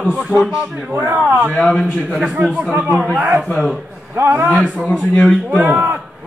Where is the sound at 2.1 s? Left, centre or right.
Centre.